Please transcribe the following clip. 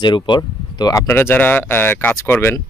উপর। তো আপনারা যারা কাজ করবেন।